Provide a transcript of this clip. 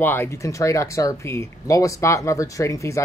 You can trade XRP. Lowest spot and leverage trading fees.